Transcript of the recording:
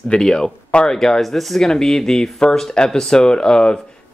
Video. Alright guys, this is going to be the first episode of